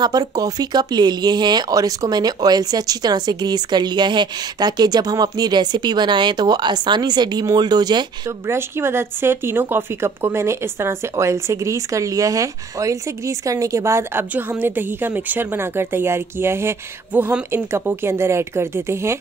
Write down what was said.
यहाँ पर coffee cup ले लिए हैं और इसको मैंने ऑयल से अच्छी तरह से ग्रीस कर लिया है ताकि जब हम अपनी रेसिपी बनाएं तो वो आसानी से डीमोल्ड हो जाए। तो ब्रश की मदद से तीनों कॉफ़ी कप को मैंने इस तरह से ऑयल से ग्रीस कर लिया है। ऑयल से ग्रीस करने के बाद अब जो हमने दही का मिक्सचर बनाकर तैयार किया है वो हम इन कपों के अंदर ऐड कर देते हैं।